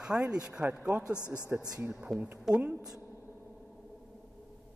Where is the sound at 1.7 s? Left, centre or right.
Right.